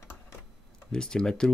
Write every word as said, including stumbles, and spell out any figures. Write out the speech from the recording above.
dvě stě metrů.